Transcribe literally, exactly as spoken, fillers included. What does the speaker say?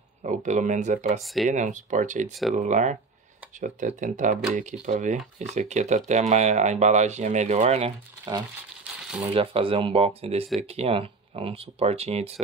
Ou pelo menos é pra ser, né? Um suporte aí de celular. Deixa eu até tentar abrir aqui pra ver. Esse aqui tá até mais, a embalagem é melhor, né? Tá? Vamos já fazer um unboxing desse aqui, ó. É um suportinho de celular.